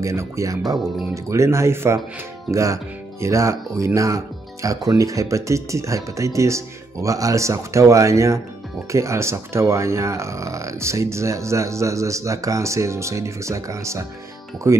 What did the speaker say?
Genda kuyamba bulungi. Golden Haifa nga era olina chronic hepatitis oba ulcer kutawaanya, okay, ulcer kutawaanya, side za cancer ezo, side effects za cancer, okay.